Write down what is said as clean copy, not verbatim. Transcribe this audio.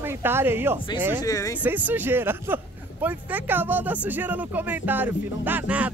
Comentário aí, ó. Sem sujeira, hein? Sem sujeira. Põe Fecamal da sujeira no comentário, filho. Não dá nada.